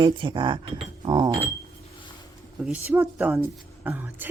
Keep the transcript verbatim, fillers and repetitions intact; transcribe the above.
제가 어, 여기 심었던 어,